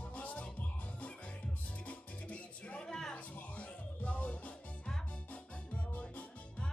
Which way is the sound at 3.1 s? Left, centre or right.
Left.